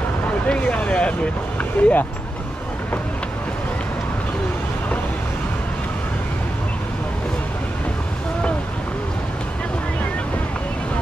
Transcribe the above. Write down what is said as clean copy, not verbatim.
Kucing juga aneh-aneh. Iya.